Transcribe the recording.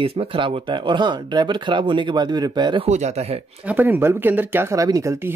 Case में खराब होता है। और हाँ, ड्राइवर खराब होने के बाद भी रिपेयर हो जाता है। यहाँ पर इन बल्ब के अंदर क्या खराबी निकलती है।